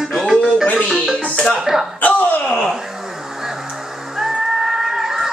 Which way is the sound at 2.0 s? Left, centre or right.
Left.